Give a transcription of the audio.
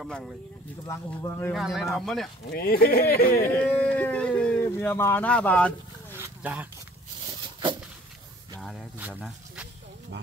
กำลังเลย มีกำลังโอ้โหกำลังเลย งานอะไรทำวะเนี่ย นี่ เมียมาหน้าบาน จ้า ยาแล้วที่ครับนะ